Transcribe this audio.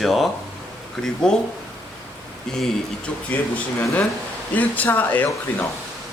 그리고 이쪽 뒤에 보시면은 1차 에어 클리너.